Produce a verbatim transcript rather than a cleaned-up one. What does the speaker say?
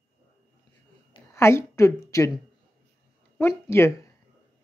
Hydrogen, wouldn't you?